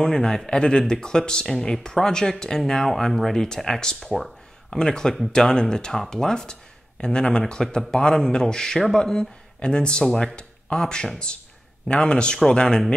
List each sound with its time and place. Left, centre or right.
0.0 s speech: centre
4.6 s speech: centre